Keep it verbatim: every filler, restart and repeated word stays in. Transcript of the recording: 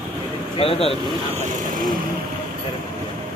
పదో తారీఖు. సరే.